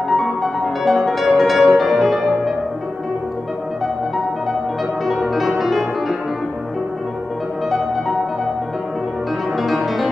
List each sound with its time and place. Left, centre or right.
0.1 s music: centre
5.0 s music: centre